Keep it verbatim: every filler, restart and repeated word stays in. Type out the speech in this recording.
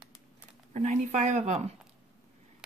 For ninety-five of them.